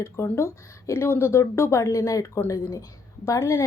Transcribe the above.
ಇಟ್ಕೊಂಡು ಇಲ್ಲಿ ಒಂದು ದೊಡ್ಡ ಬಾಣಲಿನ ಇಟ್ಕೊಂಡಿದ್ದೀನಿ. ಬಾಣಲಿನ.